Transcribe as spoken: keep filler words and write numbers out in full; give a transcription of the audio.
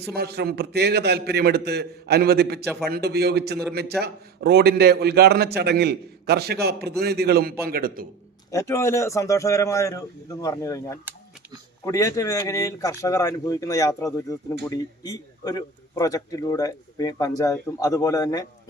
മാസ്റ്ററും പ്രത്യേക താൽപര്യമെടുത്ത് അനുവദിപ്പിച്ച ഫണ്ട് ഉപയോഗിച്ച് നിർമ്മിച്ച റോഡിന്റെ ഉദ്ഘാടന ചടങ്ങിൽ കർഷക പ്രതിനിധികളും പങ്കെടുത്തു. ഏറ്റവും അതിൽ സന്തോഷകരമായൊരു ഇതെന്ന് പറഞ്ഞു കഴിഞ്ഞാൽ, കുടിയേറ്റ മേഖലയിൽ കർഷകർ അനുഭവിക്കുന്ന യാത്രാ ദുരിതത്തിനും കൂടി ഈ ഒരു പ്രൊജക്റ്റിലൂടെ പഞ്ചായത്തും അതുപോലെ തന്നെ.